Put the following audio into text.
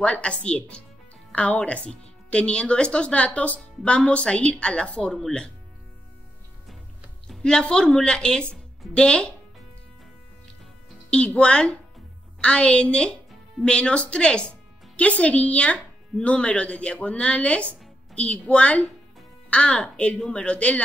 Igual a 7. Ahora sí, teniendo estos datos, vamos a ir a la fórmula. La fórmula es D igual a n menos 3, que sería número de diagonales igual a el número de